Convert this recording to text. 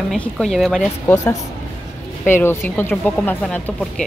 En México llevé varias cosas, pero sí encontré un poco más barato porque